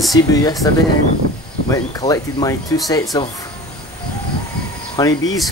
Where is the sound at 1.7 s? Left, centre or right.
Centre.